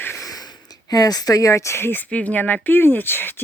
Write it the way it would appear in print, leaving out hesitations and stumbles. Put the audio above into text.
Стоять із півдня на північ.